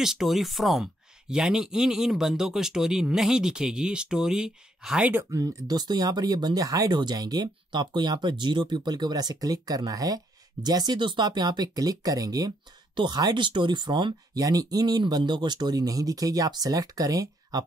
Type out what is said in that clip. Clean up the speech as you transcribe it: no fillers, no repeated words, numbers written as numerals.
Story from, यानी इन इन बंदों को स्टोरी नहीं दिखेगी, स्टोरी हाइड। दोस्तों यहाँ पर ये बंदे हाइड हो जाएंगे, तो आपको यहाँ पर जीरो पीपल के ऊपर ऐसे क्लिक करना है। जैसे दोस्तों आप यहाँ पे क्लिक करेंगे तो hide story from, यानी इन इन बंदों को स्टोरी नहीं दिखेगी। आप सेलेक्ट करें।